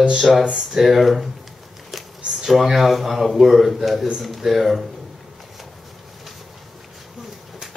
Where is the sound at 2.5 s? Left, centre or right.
Centre.